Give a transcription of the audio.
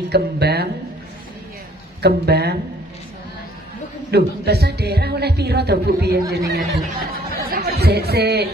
Kembang, kembang. Loh, bahasa daerah oleh piro to, Bu, biyen jenengan, Bu? Sik sik.